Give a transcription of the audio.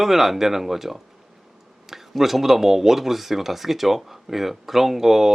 이러면 안 되는 거죠. 물론 전부 다 뭐 워드 프로세서 이런 거 다 쓰겠죠. 그래서 그런 거.